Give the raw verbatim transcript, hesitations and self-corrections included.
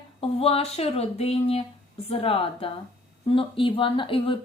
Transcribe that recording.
В вашій родині зрада. Ну, і вона, і ви.